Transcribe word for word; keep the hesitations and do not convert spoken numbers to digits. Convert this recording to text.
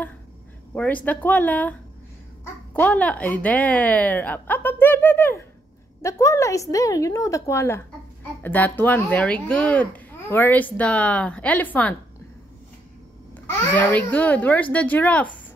Where is the koala? Koala, eh, there. Up, up, up there, there, there. The koala is there. You know the koala. That one, very good. Where is the elephant? Very good. Where's the giraffe?